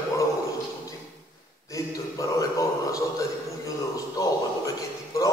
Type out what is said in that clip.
Capolavori sono tutti, detto in parole povere, una sorta di pugno nello stomaco, perché ti